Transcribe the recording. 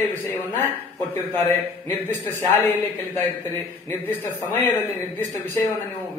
ವಿಷಯವನ್ನ ಕೊಟ್ಟಿರ್ತಾರೆ. ನಿರ್ದಿಷ್ಟ ಶಾಲೆಯಲ್ಲಿ ಕಲಿತಾ ಇರ್ತೀರಿ, ನಿರ್ದಿಷ್ಟ ಸಮಯದಲ್ಲಿ ನಿರ್ದಿಷ್ಟ ವಿಷಯವನ್ನು ನೀವು.